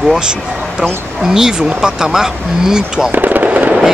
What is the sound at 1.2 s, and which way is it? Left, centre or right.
Speech, centre.